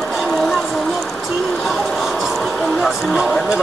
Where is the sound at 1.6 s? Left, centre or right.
Centre.